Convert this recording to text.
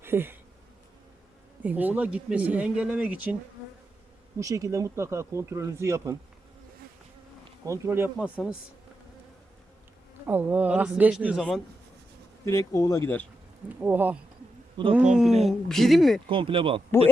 Oğula gitmesini engellemek için bu şekilde mutlaka kontrolünüzü yapın. Kontrol yapmazsanız Allah. Arı sıkıştığı zaman direkt oğula gider. Oha. Bu da komple Bir şey değil mi? Komple bal. Bu.